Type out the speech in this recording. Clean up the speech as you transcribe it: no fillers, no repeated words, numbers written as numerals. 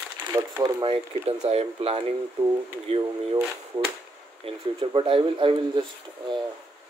But for my kittens, I am planning to give Mio food in future. But I will just.